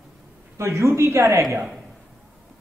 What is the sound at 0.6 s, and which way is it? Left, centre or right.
Speech, right.